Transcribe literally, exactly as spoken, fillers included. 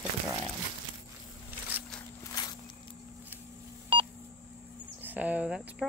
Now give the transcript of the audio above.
To the ground. So that's probably.